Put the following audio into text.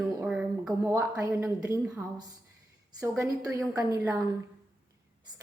Or gumawa kayo ng dream house. So, ganito yung kanilang